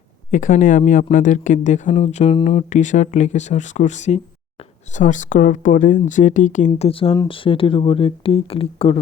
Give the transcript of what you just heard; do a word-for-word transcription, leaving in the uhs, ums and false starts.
এখানে আমি আপনাদেরকে দেখানোর জন্য টি শার্ট লিখে সার্চ করছি। সার্চ করার পরে যেটি কিনতে চান সেটির উপরে একটি ক্লিক করুন।